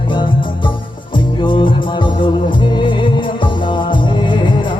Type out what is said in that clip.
রে মারদুল হে আল্লাহ হে।